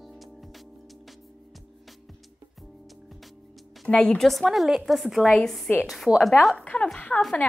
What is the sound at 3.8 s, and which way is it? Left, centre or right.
Speech, left.